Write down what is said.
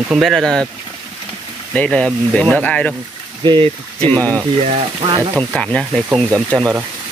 Không biết là đây là bể nước ai đâu. Về nhưng mà thì thông cảm nhá, đây không dám chân vào đâu.